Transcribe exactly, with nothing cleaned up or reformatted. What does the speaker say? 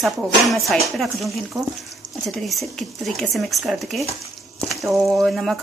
हो गया, मैं साइड पे रख दूंगी इनको अच्छे तरीके से तरीके से मिक्स कर के। तो नमक।